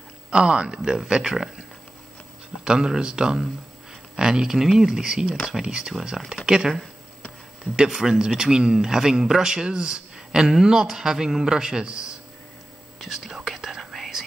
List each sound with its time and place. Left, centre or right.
0.3 s speech: centre
2.6 s speech: centre
5.6 s speech: centre
7.9 s speech: centre
13.0 s whispering: centre